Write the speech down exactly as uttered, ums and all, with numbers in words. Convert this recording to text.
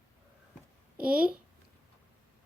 이.